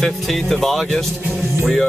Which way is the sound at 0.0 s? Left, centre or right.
Centre.